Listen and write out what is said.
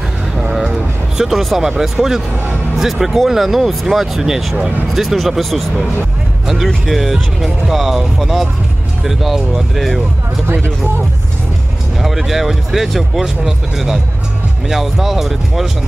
Все то же самое происходит. Здесь прикольно, но снимать нечего. Здесь нужно присутствовать. Андрюхе Чехменка фанат передал Андрею вот такую движуху. Говорит, я его не встретил, можешь, пожалуйста, передать. Меня узнал, говорит, можешь.